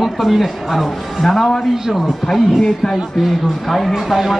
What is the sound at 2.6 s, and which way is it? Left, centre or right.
Speech, centre.